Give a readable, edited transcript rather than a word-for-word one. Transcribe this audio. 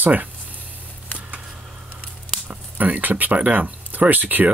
So, and it clips back down. It's very secure.